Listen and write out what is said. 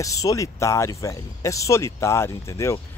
É solitário, velho. É solitário, entendeu?